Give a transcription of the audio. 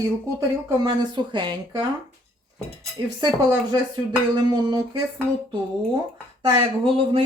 Тарілка в мене сухенька. І всипала вже сюди лимонну кислоту, так як головний.